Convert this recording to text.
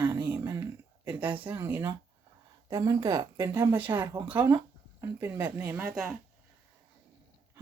นี่มันเป็นตาซังอีเนาะ แต่มันก็เป็นธรรมชาติของเขาเนาะมันเป็นแบบนี้มาแต่